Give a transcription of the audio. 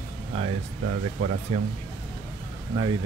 A esta decoración navideña.